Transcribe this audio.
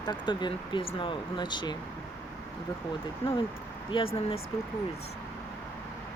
Так то він пізно вночі виходить. Ну, я з ним не спілкуюсь.